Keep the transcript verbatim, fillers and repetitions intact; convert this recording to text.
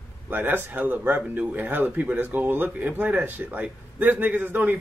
Like, that's hella revenue and hella people that's gonna look and play that shit. Like, there's niggas that don't even